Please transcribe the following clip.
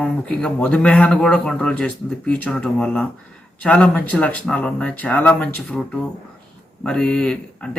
ముఖ్యంగా మధుమేహాన్ని కూడా కంట్రోల్ చేస్తుంది పీచు ఉండటం వల్ల. చాలా మంచి లక్షణాలు ఉన్నాయి, చాలా మంచి ఫ్రూటు. మరి అంటే.